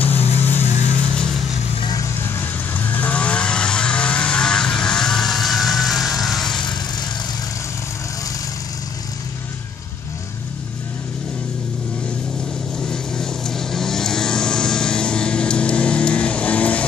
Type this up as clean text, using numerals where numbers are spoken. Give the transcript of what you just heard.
(no speech)